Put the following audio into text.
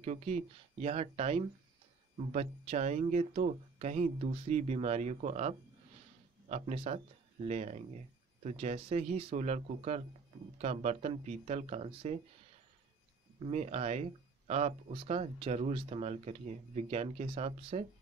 क्योंकि यहाँ टाइम बचाएंगे तो कहीं दूसरी बीमारियों को आप अपने साथ ले आएंगे। तो जैसे ही सोलर कुकर का बर्तन पीतल कांसे में आए, आप उसका ज़रूर इस्तेमाल करिए। विज्ञान के हिसाब से।